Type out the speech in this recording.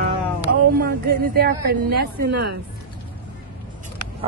Oh my goodness, they are finessing us.